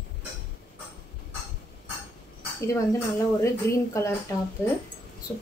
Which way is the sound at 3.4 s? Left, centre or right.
Centre.